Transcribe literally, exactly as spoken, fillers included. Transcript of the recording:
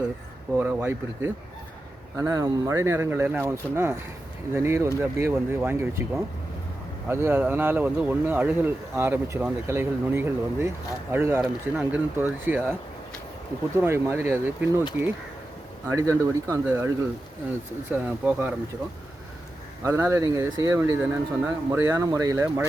போகிற வாய்ப்பு இருக்குது. ஆனால் மழை நேரங்களில் என்ன ஆகும்னு சொன்னால், இந்த நீர் வந்து அப்படியே வந்து வாங்கி வச்சுக்கும். அது அதனால் வந்து ஒன்று அழுகல் ஆரம்பிச்சிடும். அந்த கிளைகள் நுனிகள் வந்து அழுக ஆரம்பிச்சுன்னா அங்கேருந்து தொடர்ச்சியாக புற்றுநோய் மாதிரி அது பின்னோக்கி அடித்தண்டு வரைக்கும் அந்த அழுகல் போக ஆரம்பிச்சிடும். அதனால் நீங்கள் செய்ய வேண்டியது என்னென்னு சொன்னால், முறையான முறையில் மழை.